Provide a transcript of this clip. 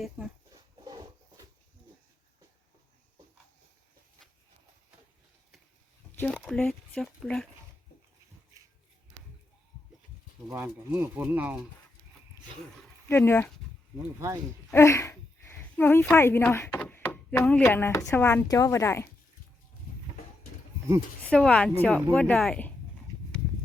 นะ จบเล็กจบเล็ก สว่านกับมือฝนเอา เดือนเนื้อ มือไฟ เออ มันมีไฟพี่น้อง เรื่องของเหลืองนะสว่านเจาะบ่ได้ สว่านเจาะบ่ได้